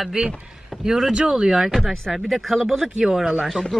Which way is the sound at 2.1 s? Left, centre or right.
Centre.